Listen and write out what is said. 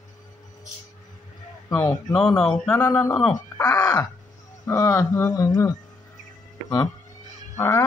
No, no, no, no, no, no, no, no. Ah! Huh? Ah!